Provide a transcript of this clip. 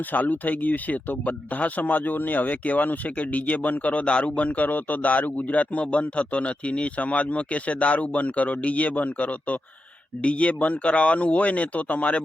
ચાલુ થઈ ગયું છે. તો બધા સમાજોને હવે કહેવાનું છે કે ડીજે બંધ કરો, દારૂ બંધ કરો. તો દારૂ ગુજરાતમાં બંધ થતો નથી ની સમાજમાં કહેશે દારૂ બંધ કરો, ડીજે બંધ કરો. તો ડીજે બંધ કરાવવાનું હોય ને તો તમારે.